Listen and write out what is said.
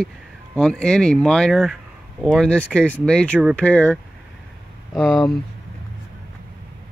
On any minor, or in this case major repair.